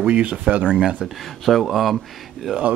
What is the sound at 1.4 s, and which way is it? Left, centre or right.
Speech, centre.